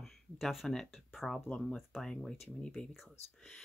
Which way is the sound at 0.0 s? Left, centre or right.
Centre.